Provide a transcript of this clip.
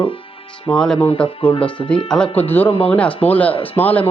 Small amount of gold వస్తుంది. అలా కొద్ది దూరం పోగానే ఆ స్మాల్ స్మాల్.